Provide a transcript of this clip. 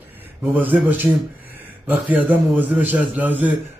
مواظب باشیم. وقتی آدم مواظب باشه از لحاظ.